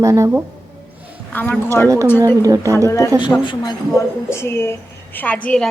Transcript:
বানাবো। আমার ঘর চলো তোমরা ভিডিওটা দেখতে থাকো। সবসময় ঘর গুছিয়ে সাজিয়ে।